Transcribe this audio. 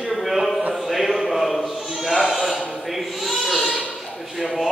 Your will that Layla Rose be baptized in the faith of the Church, which we have all.